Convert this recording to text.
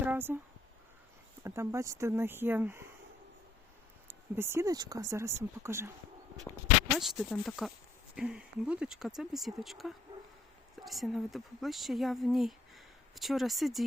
Одразу. А там, бачите, у них є бесідочка. Зараз вам покажу. Бачите, там така будочка, це бесідочка. Зараз я наведу поближче. Я в ній вчора сиділа.